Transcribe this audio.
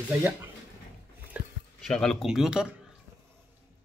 زيق، شغل الكمبيوتر.